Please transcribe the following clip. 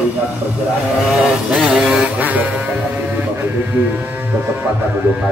Ingat pergerakan ini memiliki kesempatan untuk.